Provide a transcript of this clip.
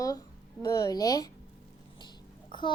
Böyle.